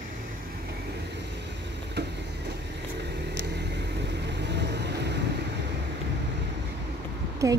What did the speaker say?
Kayak